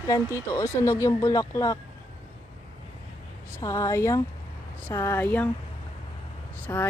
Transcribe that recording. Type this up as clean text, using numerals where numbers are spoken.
Plantito, oh, sunog yung bulaklak. Sayang. Sayang. Sayang.